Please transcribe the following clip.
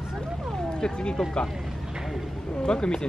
じゃあ次行こうか。バッグ見て。